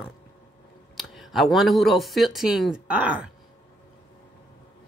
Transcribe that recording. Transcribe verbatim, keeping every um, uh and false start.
I wonder who those fifteen are.